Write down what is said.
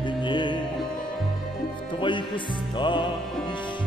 Дней в твоих устах.